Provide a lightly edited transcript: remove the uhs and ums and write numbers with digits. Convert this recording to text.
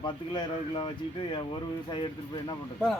10 kilo 20 kilo வச்சுக்கிட்டு ஒரு விவசாயி எடுத்துகிட்டு போய் என்ன பண்ணுறது?